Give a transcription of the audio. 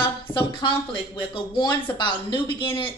Some conflict with. A warnings about new beginning.